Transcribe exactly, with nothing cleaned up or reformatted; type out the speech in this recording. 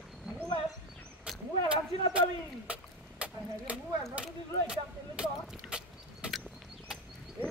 Mobile mobile আনছি না তো আমি। হ্যাঁ, মোবাইল না যদি লইতাম তাহলে তো।